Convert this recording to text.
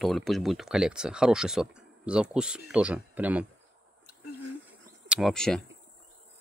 Пусть будет в коллекции. Хороший сорт. За вкус тоже прямо вообще.